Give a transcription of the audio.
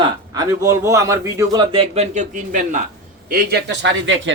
আমি বলবো আমার ভিডিওগুলো দেখবেন, কেউ কিনবেন না। এই যে একটা শাড়ি দেখেন।